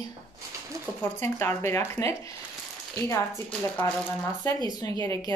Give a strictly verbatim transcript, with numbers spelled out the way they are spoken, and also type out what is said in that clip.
Ու կփորձենք տարբերակներ։ Իր արտիկուլը կարող եմ ասել հիսուներեք։